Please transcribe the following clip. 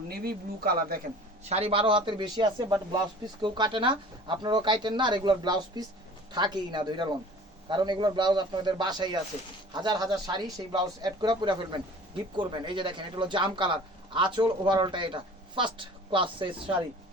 Navy blue colour দেখেন, শাড়ি 12 হাতের বেশি আছে, but blouse piece কেউ কাটে না, আপনারাও কাটেন না। আর এগুলোর ব্লাউজ পিস থাকেই না ধইরা লন, কারণ এগুলোর ব্লাউজ আপনাদের বাসায় আছে, হাজার হাজার শাড়ি, সেই ব্লাউজ অ্যাড করে পুরো ফেলবেন, গিফট করবেন। এই যে দেখেন, এটা হলো জাম কালার, আঁচল ওভারঅলটা এটা first class size sari.